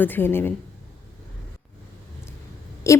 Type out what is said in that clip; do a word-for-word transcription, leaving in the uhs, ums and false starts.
ধুয়ে নেবেন।